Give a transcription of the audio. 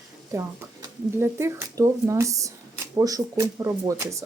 Так, для тих, хто в нас в пошуку роботи.